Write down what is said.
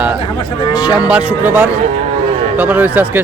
সোমবার শুক্রবার। তো আমরা রয়েছে আজকে।